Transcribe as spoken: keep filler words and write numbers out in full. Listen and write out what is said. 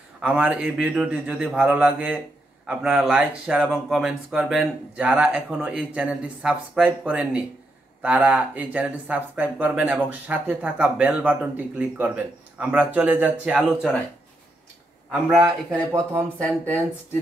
আমার এই ভিডিওটি যদি ভালো লাগে, আপনারা লাইক, শেয়ার এবং কমেন্টস করবেন। যারা এখনও এই চ্যানেলটি সাবস্ক্রাইব করেননি, তারা এই চ্যানেলটি সাবস্ক্রাইব করবেন এবং সাথে থাকা বেল বাটনটি ক্লিক করবেন। আমরা চলে যাচ্ছি আলোচনায়। আমরা এখানে প্রথম সেন্টেন্সটি।